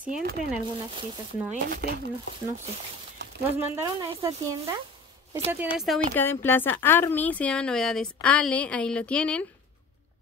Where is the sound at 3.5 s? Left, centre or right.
Centre.